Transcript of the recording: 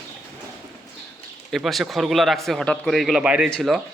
এপাশে খড়গুলা রাখছে, হঠাৎ করে এইগুলো বাইরেই ছিল।